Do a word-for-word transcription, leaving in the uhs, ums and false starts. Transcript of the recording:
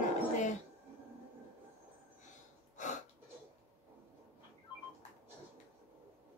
There.